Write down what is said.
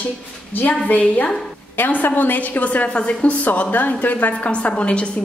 De aveia. É um sabonete que você vai fazer com soda, então ele vai ficar um sabonete assim.